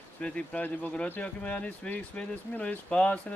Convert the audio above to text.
святых праведных Богородицы, Иоакима и Анны и святых святых, милуй и спаси нас.